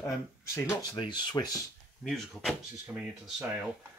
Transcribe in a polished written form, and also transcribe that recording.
See lots of these Swiss musical boxes coming into the sale.